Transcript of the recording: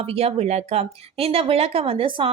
விளக்கம். இந்த விளக்கம் வந்து